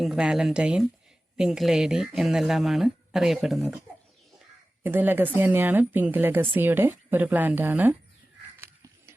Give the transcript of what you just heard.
Pink Valentine, pink lady എന്നെല്ലാമാണ് അറിയപ്പെടുന്നത്. ഇത് legacy തന്നെയാണ്. പിങ്ക് ലെഗസിയുടെ ഒരു പ്ലാന്റാണ്.